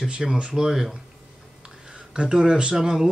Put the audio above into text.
всем условиям, которая в самом